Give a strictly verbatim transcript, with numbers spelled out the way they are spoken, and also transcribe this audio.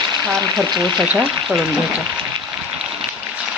छान खरपूस अशा तळून घ्यायच्या.